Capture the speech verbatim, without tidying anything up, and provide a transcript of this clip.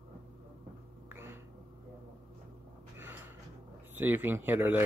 See if you can hit her there.